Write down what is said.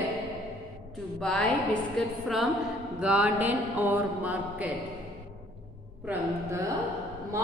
To buy biscuit from garden or market. From the